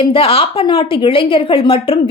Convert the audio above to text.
ஆப்பநாட்டு இளைஞர்கள் மற்றும்